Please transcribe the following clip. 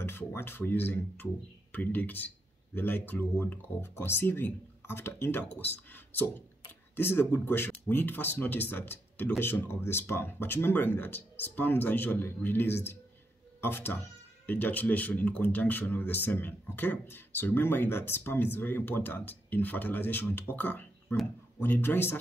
For what? For using to predict the likelihood of conceiving after intercourse. So this is a good question. We need to first notice that the location of the sperm, but remembering that sperms are usually released after ejaculation in conjunction with the semen. Okay, so remembering that sperm is very important in fertilization to occur. Remember, on a dry surface,